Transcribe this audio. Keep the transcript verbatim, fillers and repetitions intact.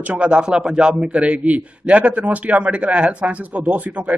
बच्चों का दाखिला पंजाब में करेगी। Liaquat University of Medical and Health Sciences को दो सीटों का।